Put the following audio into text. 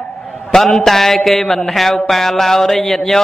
ប៉ុន្តែគេមិនហៅបាឡោទេញាតិញោ។